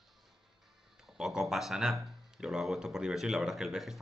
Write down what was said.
Tampoco pasa nada. Yo lo hago esto por diversión y la verdad es que el VG está